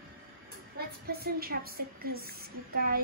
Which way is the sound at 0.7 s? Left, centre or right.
Right.